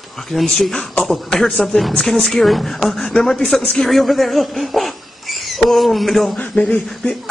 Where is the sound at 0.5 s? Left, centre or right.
Centre.